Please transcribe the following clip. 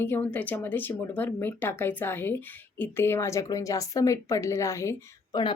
घेऊन त्याच्यामध्ये चिमूटभर मीठ टाकायचं आहे. इथे माझ्याकडून जास्त मीठ पडलेलं आहे, पण.